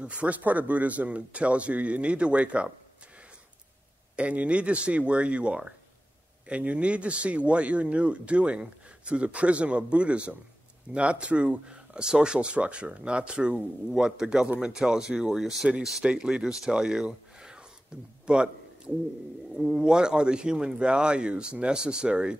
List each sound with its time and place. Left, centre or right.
0.0 s speech: right
4.2 s speech: right
18.2 s a sound: centre
19.5 s speech: centre